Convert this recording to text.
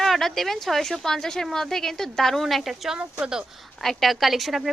Order দেবেন 650-এর মধ্যে কিন্তু দারুণ একটা চমকপ্রদ একটা কালেকশন আপনারা।